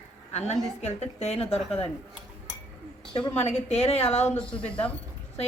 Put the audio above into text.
అన్నం తీసుకెళ్తే తేనె దొరకదని. ఇప్పుడు మనకి తేనె ఎలా ఉందో చూపిద్దాం. సో.